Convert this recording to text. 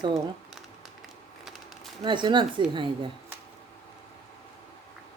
2นายสุนันท์ซื้อให้จ้ะ